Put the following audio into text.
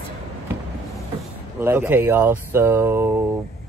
Okay, y'all, so